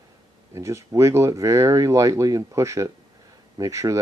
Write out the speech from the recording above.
And just wiggle it very lightly and push it. Make sure